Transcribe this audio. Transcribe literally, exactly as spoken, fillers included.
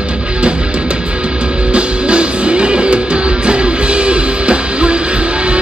What's it done to me? What's